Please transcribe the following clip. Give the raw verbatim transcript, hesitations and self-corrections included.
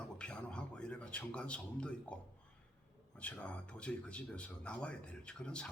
하고 피아노 하고 이래가 층간 소음도 있고 제가 도저히 그 집에서 나와야 될 그런 상황.